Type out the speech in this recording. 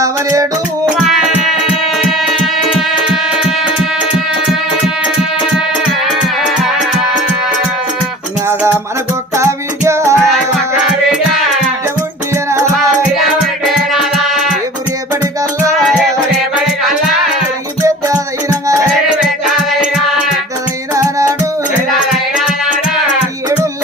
అవలేడు. నాదా మనకొక్క బిడ్డ ఉంటే నాదా, రేపు రేపటి కల్లా పెరిగి పెద్దదైనా పెద్దదైనా నాడు ఏడు.